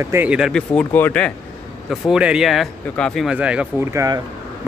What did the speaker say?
सकते हैं इधर भी फूड कोर्ट है, तो फूड एरिया है, तो काफ़ी मज़ा आएगा फूड का।